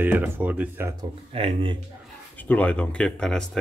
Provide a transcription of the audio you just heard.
Fordítjátok, ennyi. És tulajdonképpen ez.